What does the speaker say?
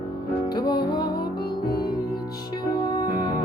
Твого обличчя.